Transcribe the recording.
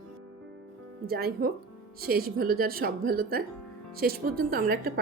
যাই হোক, শেষ ভালো যার সব ভালো তার। শেষ পর্যন্ত আমরা একটা।